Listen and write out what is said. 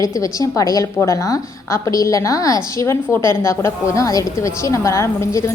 எடுத்து வச்சு படையல் போடலாம். அப்படி இல்லைன்னா சிவன் ஃபோட்டோ இருந்தால் கூட போதும். அதை எடுத்து வச்சு நம்மளால் முடிஞ்சது.